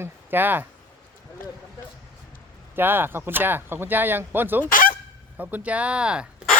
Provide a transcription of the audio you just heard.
จ้า จ้า ขอบคุณจ้า ขอบคุณจ้ายังบนสูง ขอบคุณจ้า